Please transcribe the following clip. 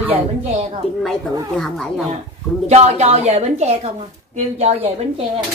Về Bến Tre không? Chín mấy tuổi chứ không ấy đâu. Cũng cho về Bến Tre không à? Kêu cho về Bến Tre.